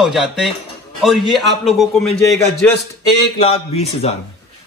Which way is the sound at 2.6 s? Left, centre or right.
Centre.